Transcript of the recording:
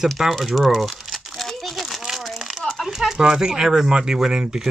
It's about a draw. Yeah, I think it's Rory. Well, I'm Well, I think Erin might be winning because.